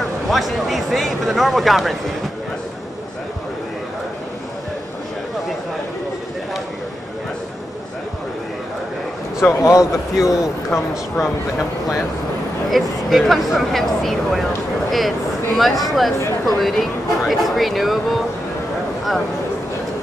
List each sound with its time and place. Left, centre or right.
0.3 s speech: centre
9.4 s speech: left
10.1 s speech: centre
12.7 s speech: centre